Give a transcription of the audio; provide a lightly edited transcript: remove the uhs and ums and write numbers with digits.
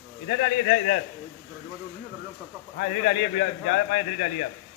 इधर डालिए, इधर इधर। हाँ, इधर ही डालिए, ज़्यादा पानी इधर ही डालिए आप।